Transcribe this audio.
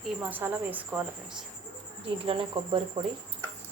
ఈ మసాలా వేసుకోవాలి ఫ్రెండ్స్. దీంట్లోనే కొబ్బరి పొడి.